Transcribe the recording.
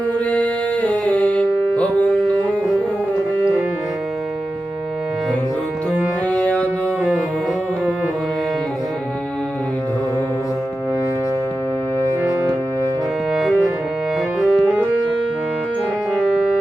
রে ও বন্ধু, বন্ধু তুমি আদরের ধন।